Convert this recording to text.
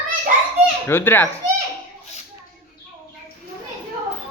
રુદ્રાક્ષ.